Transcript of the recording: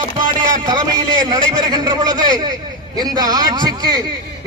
எடப்பாடியார் தலைமையிலே நடைபெறுகின்ற பொழுது இந்த ஆட்சிக்கு.